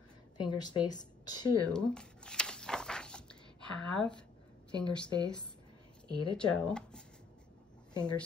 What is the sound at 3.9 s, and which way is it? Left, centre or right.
Speech, centre.